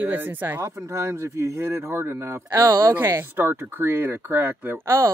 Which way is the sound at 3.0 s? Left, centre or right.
Right.